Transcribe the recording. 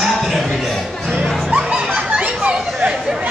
Happen every day.